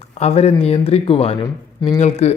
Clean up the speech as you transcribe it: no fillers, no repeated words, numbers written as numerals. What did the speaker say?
അവരെ നിയന്ത്രിക്കുവാനും നിങ്ങൾക്ക്.